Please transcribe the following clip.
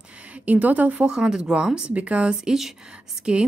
In total 400 grams, because each skein